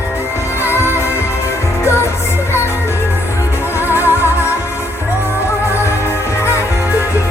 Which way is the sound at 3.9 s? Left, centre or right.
Right.